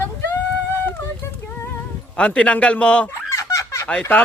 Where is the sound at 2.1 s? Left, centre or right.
Centre.